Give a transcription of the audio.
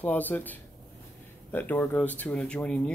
Closet. That door goes to an adjoining